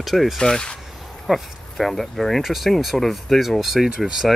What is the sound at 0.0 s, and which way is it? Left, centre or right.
Speech, centre.